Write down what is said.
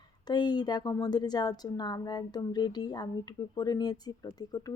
তো এই দেখো মন্দিরে যাওয়ার জন্য আমরা একদম রেডি। আমি টুপি পরে নিয়েছি, প্রতীকও টুপি।